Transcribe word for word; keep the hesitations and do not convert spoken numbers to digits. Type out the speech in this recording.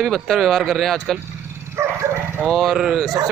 भी बदतर व्यवहार कर रहे हैं आजकल। और सबसे।